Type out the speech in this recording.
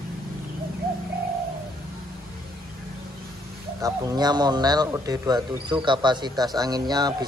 Tabungnya Monel OD27, kapasitas anginnya